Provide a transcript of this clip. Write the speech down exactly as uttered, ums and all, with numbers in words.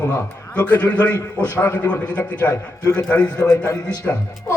মা, তোকে জড়িয়ে ধরি ও সারাটা জীবন বেঁচে থাকতে চায়, তুই ওকে তাড়িয়ে দিতে ভাই, তাড়িয়ে দিস না।